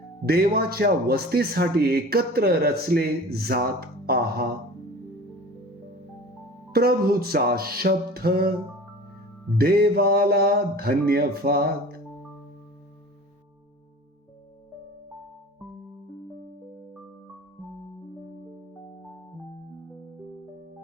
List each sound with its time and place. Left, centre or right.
0.3 s speech: right
6.7 s speech: right
9.6 s speech: right